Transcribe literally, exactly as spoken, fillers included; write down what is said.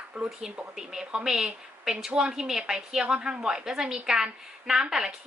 Routine ปกติเมย์เพราะเมย์เป็นช่วงที่เมย์ไปเที่ยวค่อนข้างบ่อย ก็จะมีการน้ำแต่ละ